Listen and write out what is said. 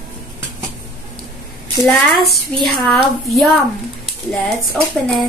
Last, we have Yum. Let's open it.